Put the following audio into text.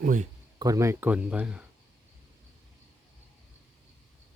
อุ้ย ก้อนไม้ก่นไป